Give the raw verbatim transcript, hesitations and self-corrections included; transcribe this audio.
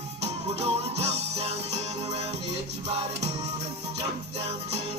We're gonna jump down, turn around, get your body moving. Jump down, turn.